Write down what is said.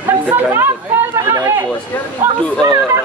With the times that the night was to.